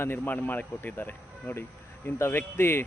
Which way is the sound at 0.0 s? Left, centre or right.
Left.